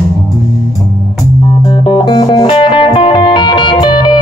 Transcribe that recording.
(no speech)